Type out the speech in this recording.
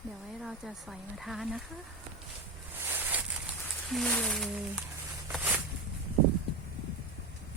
เดี๋ยวไว้เราจะสอยมาทานนะคะ นี่เลย